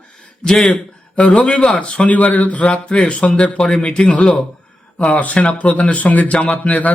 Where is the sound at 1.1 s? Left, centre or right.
Left.